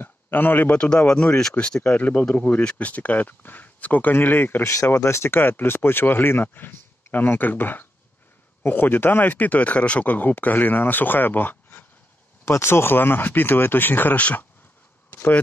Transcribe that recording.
Оно либо туда в одну речку стекает, либо в другую речку стекает. Сколько ни лей, короче, вся вода стекает, плюс почва глина. Оно как бы уходит. Она и впитывает хорошо, как губка глина. Она сухая была. Подсохла, она впитывает очень хорошо.